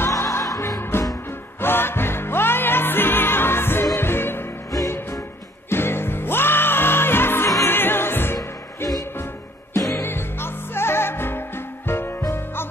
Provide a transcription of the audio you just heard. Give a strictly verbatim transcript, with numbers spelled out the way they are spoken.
Oh, yes, he is. Oh, yes, he is. I said, I'm